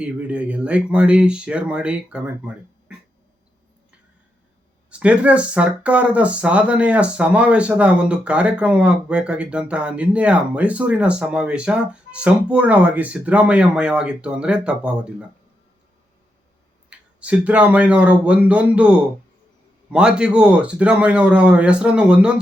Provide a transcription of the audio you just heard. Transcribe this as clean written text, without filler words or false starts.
ಈ ವಿಡಿಯೋಗೆ ಲೈಕ್ ಮಾಡಿ, ಶೇರ್ ಮಾಡಿ, ಕಮೆಂಟ್ ಮಾಡಿ. ಸ್ನೇಹಿತರೆ, ಸರ್ಕಾರದ ಸಾಧನೆಯ ಸಮಾವೇಶದ ಒಂದು ಕಾರ್ಯಕ್ರಮವಾಗಬೇಕಾಗಿದ್ದಂತಹ ನಿನ್ನೆಯ ಮೈಸೂರಿನ ಸಮಾವೇಶ ಸಂಪೂರ್ಣವಾಗಿ ಸಿದ್ದರಾಮಯ್ಯಮಯವಾಗಿತ್ತು ಅಂದರೆ ತಪ್ಪಾಗೋದಿಲ್ಲ. ಸಿದ್ದರಾಮಯ್ಯನವರ ಒಂದೊಂದು ಮಾತಿಗೂ, ಸಿದ್ದರಾಮಯ್ಯನವರ ಹೆಸರನ್ನು ಒಂದೊಂದು.